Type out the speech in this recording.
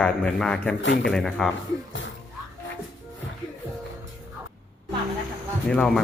าศเหมือนมาแคมปิ้งกันเลยนะครับ นี่เรามา